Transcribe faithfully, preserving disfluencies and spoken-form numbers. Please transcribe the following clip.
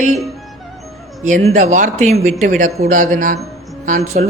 எந்த வார்த்தையும் விட்டுவிடக்கூடாது. நான் நான் சொல்.